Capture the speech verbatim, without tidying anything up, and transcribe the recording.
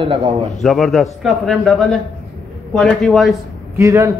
लगा हुआ है। जबरदस्त। इसका फ्रेम डबल है, क्वालिटी वाइज किरण।